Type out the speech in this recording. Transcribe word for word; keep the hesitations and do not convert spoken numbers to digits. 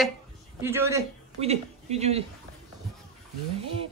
ゆうちおいで、おいで、ゆうちおいで。